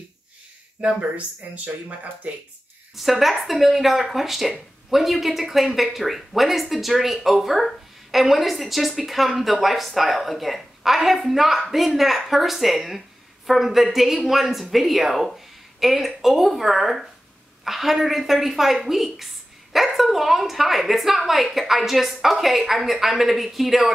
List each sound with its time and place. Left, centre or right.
0.8 s speech: right
1.1 s speech: right
3.0 s speech: centre